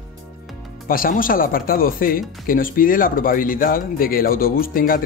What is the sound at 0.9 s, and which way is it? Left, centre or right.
Speech, left.